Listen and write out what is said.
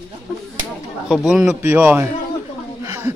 Khobul nupi ho.